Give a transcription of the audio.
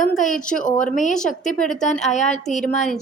കഴിച്ച് ഓർമ്മയെ ശക്തിപ്പെടുത്താൻ അയാൾ തീരുമാനിച്ചു.